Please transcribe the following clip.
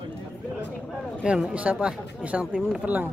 Yan, isa pa. Isang team pa lang.